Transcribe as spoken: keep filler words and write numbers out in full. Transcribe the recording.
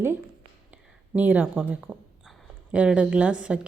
ನೀರು ಹಾಕ್ಕೋಬೇಕು. ಎರಡು ಗ್ಲಾಸ್ ಅಕ್ಕಿ.